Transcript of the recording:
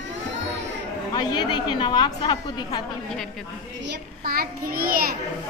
और ये देखिए नवाब साहब को दिखाती हूँ हरकत। ये पार्ट 3 है।